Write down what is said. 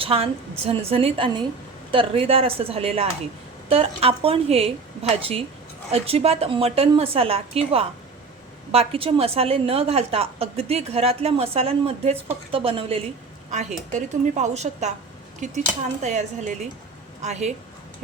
छान झणझणीत आणि तर्रीदार असं झालेलं आहे. तर आपण हे भाजी अजिबात मटण मसाला किंवा बाकीचे मसाले न घालता अगदी घरातल्या मसाल्यांमध्येच फक्त बनवलेली आहे. तरी तुम्ही पाहू शकता किती छान तयार झालेली आहे.